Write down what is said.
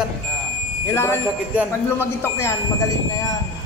Kailangan, Sobrang sakit yan. Pag lumagitok na yan, magaling na yan.